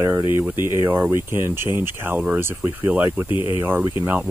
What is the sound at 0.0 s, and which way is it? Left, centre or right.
Speech, right.